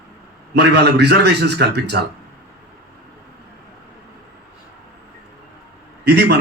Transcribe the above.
మరి వాళ్ళకు రిజర్వేషన్స్ కల్పించాలి. ఇది మన.